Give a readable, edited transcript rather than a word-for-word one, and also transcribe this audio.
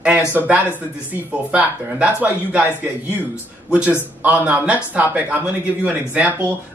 And so that is the deceitful factor. And that's why you guys get used, which is on our next topic. I'm going to give you an example.